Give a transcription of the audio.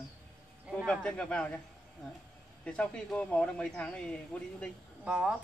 Cô gập chân gập vào nha. Đấy. Thì sau khi cô bó được mấy tháng thì cô đi du lịch? Bó.